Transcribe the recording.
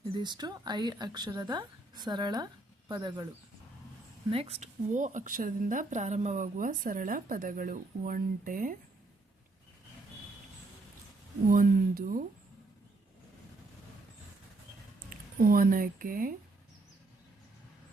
ಇದಿಷ್ಟು ಐ ಅಕ್ಷರದ ಸರಳ ಪದಗಳು. ನೆಕ್ಸ್ಟ್ ಓ ಅಕ್ಷರದಿಂದ ಪ್ರಾರಂಭವಾಗುವ ಸರಳ ಪದಗಳು. ಒಂಟೆ, ಒಂದು, ಒನಕೆ.